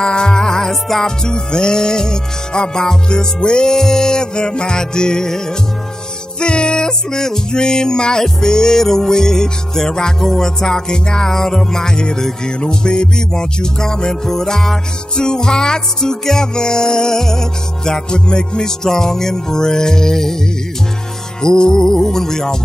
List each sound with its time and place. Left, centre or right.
0.0 s music: left
0.7 s music: centre
1.0 s music: left
3.7 s music: centre
6.4 s music: left
21.4 s music: left